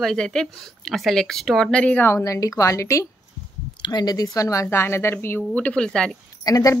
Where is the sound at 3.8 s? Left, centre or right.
Left.